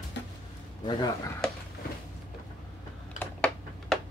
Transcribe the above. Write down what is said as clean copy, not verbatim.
I got.